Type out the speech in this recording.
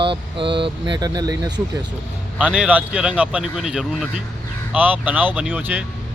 મેટરને લઈને શું કહેશો? આને રાજકીય રંગ આપવાની કોઈની જરૂર નથી. આ બનાવ બન્યો છે.